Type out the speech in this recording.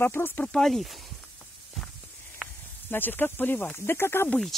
Вопрос про полив. Значит, как поливать? Да как обычно.